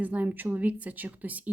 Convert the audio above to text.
Знаємо, чоловік це чи хтось.